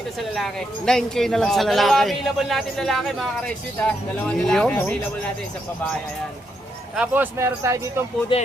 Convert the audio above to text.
Sa lalaki. 9K na lang sa Oh, dalawa lalaki. available natin lalaki, mga ka-rescue ha. Dalawang lalaki Yun, oh. available natin, isang babae. Ayan. Tapos meron tayo dito poodle.